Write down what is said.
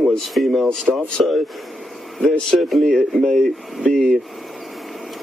Was female staff, so there certainly may be.